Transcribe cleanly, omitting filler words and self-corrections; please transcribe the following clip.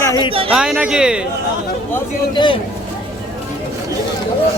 তাই নাকি?